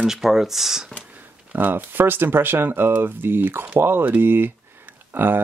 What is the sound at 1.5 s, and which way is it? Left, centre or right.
Speech, right.